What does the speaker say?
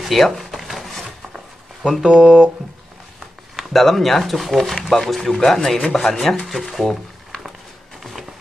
Kecil. Untuk dalamnya cukup bagus juga. Nah, ini bahannya cukup.